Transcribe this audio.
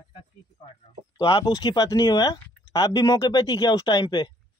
तो आप उसकी पत्नी हो हैं? आप भी मौके पे थी क्या उस टाइम पे?